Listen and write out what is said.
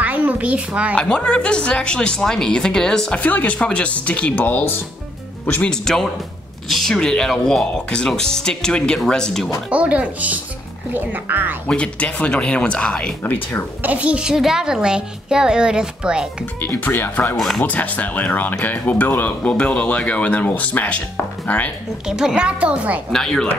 Slime will be slime. I wonder if this is actually slimy. You think it is? I feel like it's probably just sticky balls, which means don't shoot it at a wall because it'll stick to it and get residue on it. Oh, don't shoot it in the eye. Well, you definitely don't hit anyone's eye. That'd be terrible. If you shoot out a Lego, it would just break. Yeah, probably would. We'll test that later on, okay? We'll build a Lego and then we'll smash it. All right? Okay, but not those Legos. Not your Lego.